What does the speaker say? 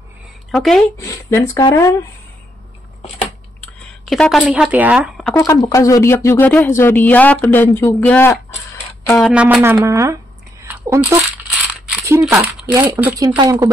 Oke, dan sekarang kita akan lihat ya. Aku akan buka zodiak juga deh, zodiak dan juga nama-nama untuk cinta ya, untuk cinta yang.